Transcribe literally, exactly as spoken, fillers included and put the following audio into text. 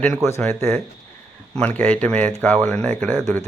కోసం అయితే మనకి ఐటమ్ ఏది కావాలన్నా ఇక్కడ దొరుకుతాయి.